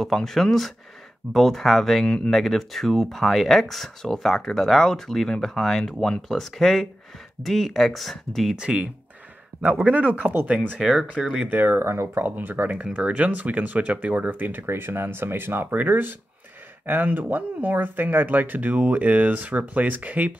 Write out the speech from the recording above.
Functions, both having negative 2 pi x, so we'll factor that out, leaving behind 1 plus k dx dt. Now we're going to do a couple things here. Clearly there are no problems regarding convergence. We can switch up the order of the integration and summation operators. And one more thing I'd like to do is replace k.